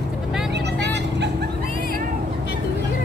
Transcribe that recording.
Cepetan, cepetan.